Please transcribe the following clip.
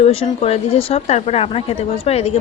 পরিবেশন করে দিয়েছে সব, তারপরে আমরা খেতে বসবো। এদিকে।